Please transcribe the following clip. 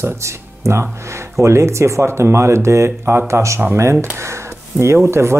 Da? O lecție foarte mare de atașament. Eu te văd.